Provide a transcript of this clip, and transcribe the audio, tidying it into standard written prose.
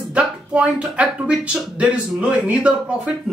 That point at which there is no neither profit